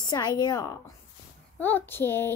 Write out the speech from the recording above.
Side at all. Okay.